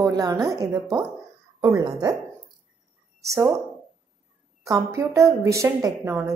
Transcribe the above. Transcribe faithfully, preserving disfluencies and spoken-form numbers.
ലാണ് ഇതിപ്പോൾ ഉള്ളത്. So computer vision technology.